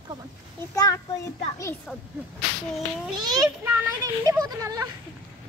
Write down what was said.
Please please నాన్న, ఇది ఎండిపోతుంది మళ్ళా.